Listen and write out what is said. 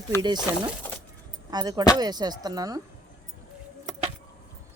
పీడేసాను, అది కూడా వేసేస్తున్నాను.